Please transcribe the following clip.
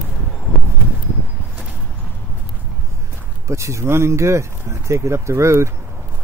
But she's running good. I take it up the road.